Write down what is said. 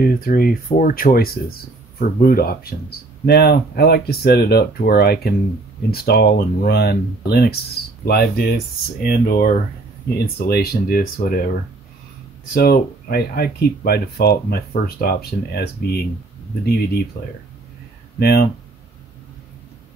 2, 3, 4 choices for boot options. Now, I like to set it up to where I can install and run Linux live discs and or installation discs, whatever. So I keep by default my first option as being the DVD player. Now,